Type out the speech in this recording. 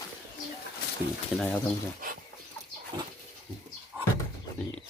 นี่จะได้ครับท่านผู้ชม นี่